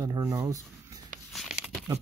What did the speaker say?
On her nose.